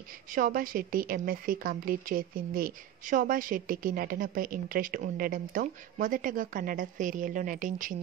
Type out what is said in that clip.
Shobha Shetty MSc complete చేసింది. శోభా శెట్టికి నటనపై interest ఉండడంతో మొదటగా కన్నడ సీరియల్లో నటించింది.